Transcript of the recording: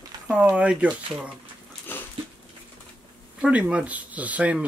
Oh, I guess pretty much the same